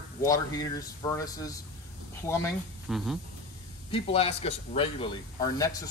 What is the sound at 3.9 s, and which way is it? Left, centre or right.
Speech, centre.